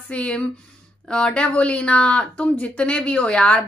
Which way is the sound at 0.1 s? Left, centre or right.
Left.